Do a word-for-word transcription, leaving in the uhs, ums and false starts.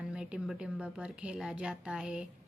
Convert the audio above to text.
में टिंब टिंब पर खेला जाता है.